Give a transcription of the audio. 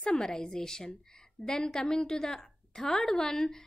Summarization. Then coming to the third one,